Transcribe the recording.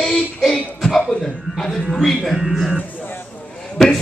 Make a covenant, an agreement.